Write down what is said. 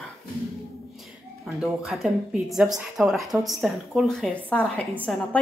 ندوقها تم بيتزا بصحتها وراحتها وتستاهل كل خير صراحة، انسانه.